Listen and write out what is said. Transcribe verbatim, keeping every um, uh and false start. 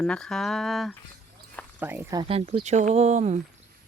นะคะ ไปค่ะท่านผู้ชม